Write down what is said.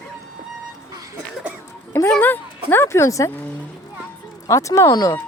Emirhan ne yapıyorsun sen? Atma onu.